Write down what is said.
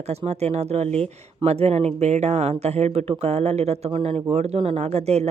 ಅಕಸ್ಮಾತ್ ಏನಾದರೂ ಅಲ್ಲಿ ಮದುವೆ ನನಗೆ ಬೇಡ ಅಂತ ಹೇಳಿಬಿಟ್ಟು ಕಾಲಲ್ಲಿರೋದು ತೊಗೊಂಡು ನನಗೆ ಹೊಡೆದು ನಾನು ಆಗೋದೇ ಇಲ್ಲ.